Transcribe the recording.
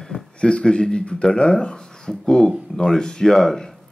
C'est ce que j'ai dit tout à l'heure. Foucault, dans le sillage